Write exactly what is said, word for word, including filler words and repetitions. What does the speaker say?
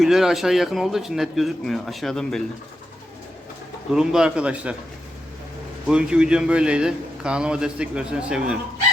Tüyleri aşağıya yakın olduğu için net gözükmüyor. Aşağıdan belli. Durum bu arkadaşlar. Bugünkü videom böyleydi. Kanalıma destek verirseniz sevinirim.